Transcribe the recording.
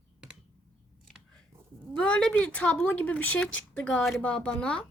Böyle bir tablo gibi bir şey çıktı galiba bana.